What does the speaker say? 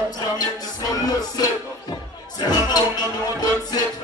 Make the skull sick. Say no, no, no, no, don't sit.